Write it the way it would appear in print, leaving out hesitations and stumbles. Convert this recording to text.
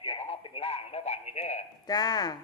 เดี๋ยวเอามาเป็นล่างเด้อบัดนี้เด้อ จ้า